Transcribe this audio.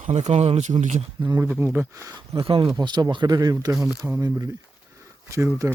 അലക്കാനുള്ള ചെയ്തുകൊണ്ടിരിക്കുക. ഞാൻ കൂടി പെട്ടെന്ന് പോട്ടെ. അലക്കാനുള്ള ഫസ്റ്റ് ആ ബക്കറ്റൊക്കെ കൈ വൃത്തിയാക്കാണ്ട് സാധനം പരിപാടി ചെയ്ത് വൃത്തിയാക്കാം.